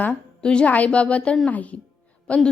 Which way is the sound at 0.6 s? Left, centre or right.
Left.